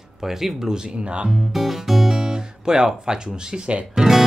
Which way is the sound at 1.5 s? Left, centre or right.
Centre.